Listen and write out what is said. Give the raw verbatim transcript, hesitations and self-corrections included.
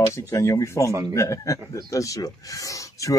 Kan jy hom nie vang nie, né? Dit is so. So.